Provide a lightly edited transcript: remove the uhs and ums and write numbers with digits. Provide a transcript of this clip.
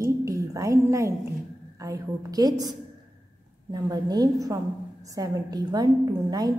T Y 90. I hope kids, number name from 71 to 90.